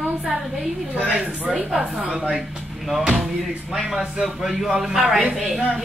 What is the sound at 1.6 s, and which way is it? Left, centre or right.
Speech, right.